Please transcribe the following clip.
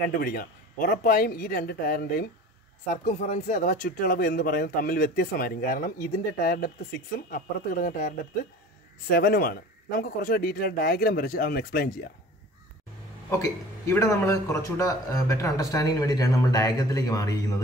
കണ്ടുപിടിക്കണം. ഉറപ്പായും ഈ രണ്ട് ടയറിന്റെയും സർക്കംഫറൻസ് അഥവാ ചുറ്റളവ് എന്ന് പറയുന്നത് തമ്മിൽ വ്യത്യസ്തമായിരിക്കും. കാരണം ഇതിന്റെ ടയർ ഡെപ്ത് 6ഉം അപ്പുറത്ത് കിടക്കുന്ന ടയർ ഡെപ്ത് 7ഉമാണ്. നമുക്ക് കുറച്ചുകൂടെ ഡീറ്റെയിൽ ഡയഗ്രാം വരച്ച് അതൊന്ന് എക്സ്പ്ലെയിൻ ചെയ്യാം. ഓക്കെ, ഇവിടെ നമ്മൾ കുറച്ചുകൂടെ ബെറ്റർ അണ്ടർസ്റ്റാൻഡിങ്ങിന് വേണ്ടിയിട്ടാണ് നമ്മൾ ഡയഗ്രത്തിലേക്ക് മാറിയിരിക്കുന്നത്.